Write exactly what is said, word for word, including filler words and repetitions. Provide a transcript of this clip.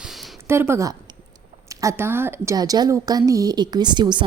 तर बघा, आता ज्या ज्या लोकांनी एकवीस दिवसां.